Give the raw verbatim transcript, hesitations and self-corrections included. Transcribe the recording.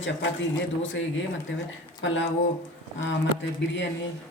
ಚಪಾತಿಗೆ, ದೋಸೆಗೆ ಮತ್ತು ಪಲಾವು ಮತ್ತು ಬಿರಿಯಾನಿ.